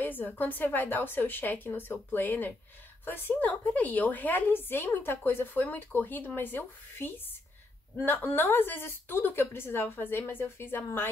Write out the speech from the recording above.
Quando você vai dar o seu check no seu planner, fala assim: não, peraí, eu realizei muita coisa, foi muito corrido, mas eu fiz. Não, não às vezes tudo que eu precisava fazer, mas eu fiz a